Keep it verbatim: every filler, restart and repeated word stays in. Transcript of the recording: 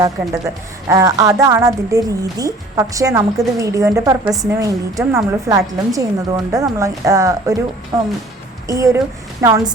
ഉണ്ടാക്കേണ്ടത്. അതാണ് അതിന്റെ രീതി. പക്ഷേ നമുക്കിത് വീഡിയോന്റെ പർപ്പസിന് വേണ്ടിയിട്ടും നമ്മൾ ഫ്ലാറ്റിലും ചെയ്യുന്നത് കൊണ്ട് നമ്മൾ ഒരു ഈ ഒരു നോൺ.